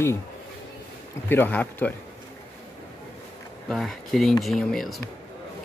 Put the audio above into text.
O Pyroraptor. Ah, que lindinho mesmo.